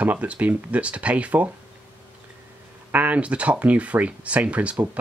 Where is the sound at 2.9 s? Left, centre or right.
Right.